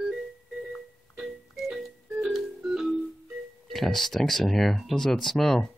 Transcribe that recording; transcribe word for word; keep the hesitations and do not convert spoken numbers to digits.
Kinda stinks in here. What's that smell?